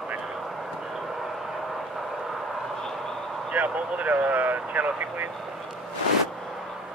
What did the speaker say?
Yeah, mobile to channel 2, please.